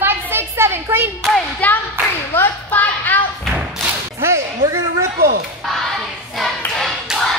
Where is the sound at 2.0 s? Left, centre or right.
Right.